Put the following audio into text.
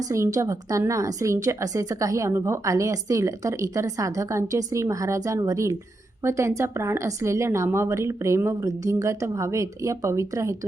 श्रींच्या भक्तांना श्रींचे असेच काही अनुभव आले असतील तर इतर साधकांचे श्री महाराजांवरील व त्यांचा प्राण असलेल्या नामावरील प्रेम वृद्धिंगत व्हावेत या पवित्र हेतूने.